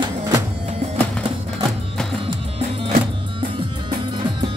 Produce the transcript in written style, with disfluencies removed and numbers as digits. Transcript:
(no speech)